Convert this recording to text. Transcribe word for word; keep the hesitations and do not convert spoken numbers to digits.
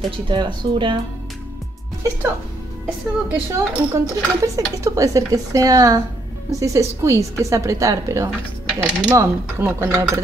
Tachito de basura. Esto es algo que yo encontré, me parece que esto puede ser que sea, no se dice squeeze, que es apretar, pero o sea, limón, como cuando apretás.